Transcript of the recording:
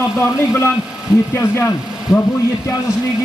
Minnatdorlik bilan yetkazgan va bu yetkazishligi.